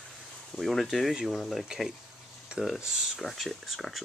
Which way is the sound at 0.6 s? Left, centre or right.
Centre.